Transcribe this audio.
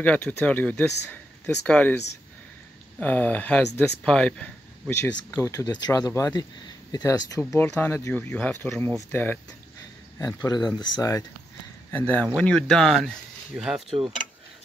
Forgot to tell you, this car is has this pipe which is go to the throttle body. It has two bolts on it. You have to remove that and put it on the side. And then when you're done, you have to